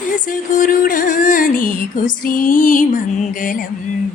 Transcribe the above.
గురుడా నీకు శ్రీమంగళం.